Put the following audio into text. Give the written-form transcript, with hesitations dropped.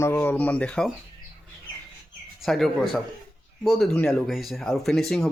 আপোনালোকক অলপমান দেখাওঁ। ছাইডৰ পৰা চাওক, বহুতে ধুনীয়া লুক আহিছে আৰু ফিনিচিং।